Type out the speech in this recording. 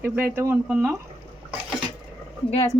ఇప్పుడైతే వండుకుందాం. గ్యాస్.